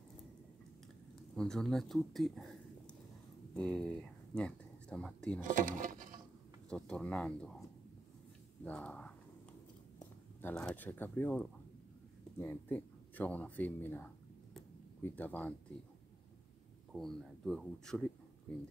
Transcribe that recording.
Buongiorno a tutti e niente, stamattina sto tornando dalla caccia al capriolo. Niente, c'ho una femmina qui davanti con due cuccioli, quindi.